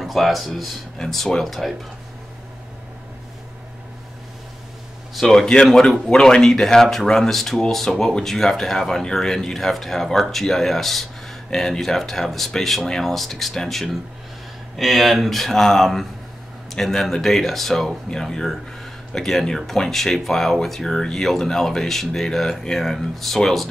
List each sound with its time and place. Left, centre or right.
0.0 s speech: centre
5.1 s speech: centre